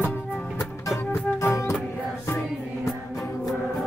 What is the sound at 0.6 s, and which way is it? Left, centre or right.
Music, left.